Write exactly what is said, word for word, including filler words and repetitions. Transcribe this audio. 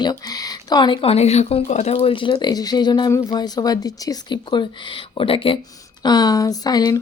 তো অনেক অনেক রকম কথা বলছিলো, তো এই সেই জন্য আমি ভয়েস ওভার দিচ্ছি, স্কিপ করে ওটাকে সাইলেন্ট।